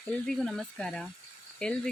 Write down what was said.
ಎಲ್ರಿಗೂ ನಮಸ್ಕಾರ. ಎಲ್ರಿಗೂ.